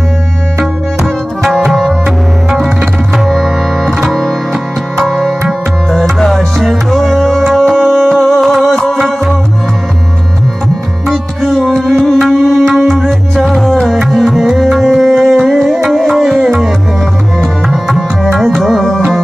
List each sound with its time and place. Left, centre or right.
1.4 s tabla: centre
2.5 s music: centre
8.1 s music: centre
8.4 s music: centre
8.6 s music: centre
8.9 s music: centre
11.1 s music: centre
12.0 s tabla: centre